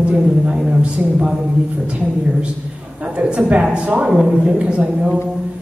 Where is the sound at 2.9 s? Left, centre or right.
Right.